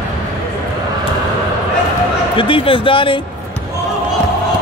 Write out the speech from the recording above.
Good defense, Donnie.